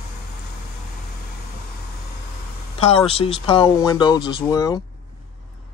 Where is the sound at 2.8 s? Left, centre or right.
Centre.